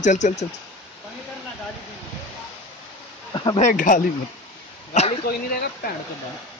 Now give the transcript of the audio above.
चल चल चल। अबे गाली मत। गाली कोई नहीं देगा भैन चोदा।